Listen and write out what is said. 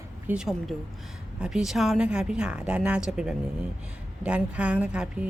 พี่ชมดู พี่ชอบนะคะ พี่ขาด้านหน้าจะเป็นแบบนี้ ด้านข้างนะคะพี่